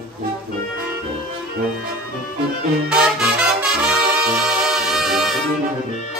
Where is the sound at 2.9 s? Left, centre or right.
Centre.